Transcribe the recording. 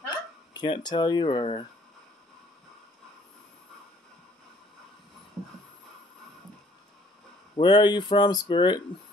Huh? Can't tell you, or... Where are you from, Spirit?